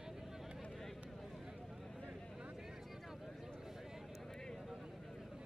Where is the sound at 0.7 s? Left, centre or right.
Centre.